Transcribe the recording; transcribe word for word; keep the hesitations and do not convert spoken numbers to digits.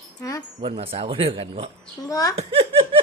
ฮะ บนมาสาวคนเดียวกันบ่ บ่